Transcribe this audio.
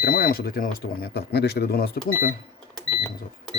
Тримаємо, щоб зайти на налаштування. Так, ми дійшли до 12 пункту. Назад.